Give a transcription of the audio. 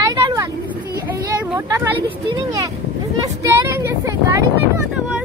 Pedal वाली किश्ती, ये मोटर वाली किश्ती नहीं है, इसमें स्टीयरिंग जैसे गाड़ी में नहीं होता वो।